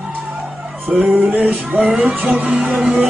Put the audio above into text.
Foolish virgin.